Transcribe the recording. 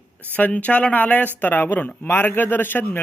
संचालनालय स्तरावरून मार्गदर्शन.